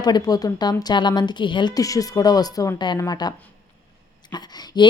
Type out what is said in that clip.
పడిపోతుంటాం. చాలామందికి health issues కూడా వస్తూ ఉంటాయన్నమాట. ఏ